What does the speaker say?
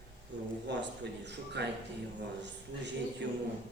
У Господі, шукайте Його, служіть Йому.